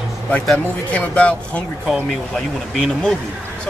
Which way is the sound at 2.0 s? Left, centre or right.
Centre.